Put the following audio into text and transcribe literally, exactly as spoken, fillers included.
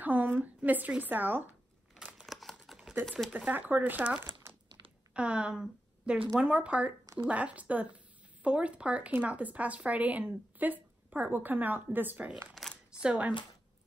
Home Mystery Sal that's with the Fat Quarter Shop. Um, there's one more part left. The fourth part came out this past Friday, and fifth part will come out this Friday. So I'm